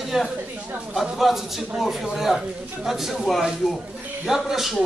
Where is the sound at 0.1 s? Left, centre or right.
Centre.